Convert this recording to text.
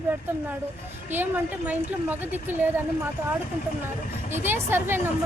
పెడుతున్నాడు. ఏమంటే మా ఇంట్లో మగ దిక్కు లేదని మాతో ఆడుకుంటున్నారు. ఇదే సర్వే నంబర్.